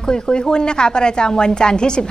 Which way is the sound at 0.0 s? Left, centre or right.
Left.